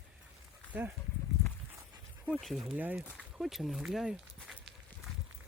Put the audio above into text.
Да? Хочу — гуляю, хочу — не гуляю.